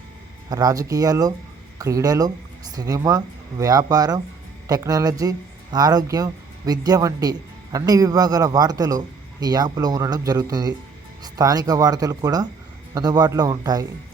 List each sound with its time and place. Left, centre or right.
0.5 s speech: centre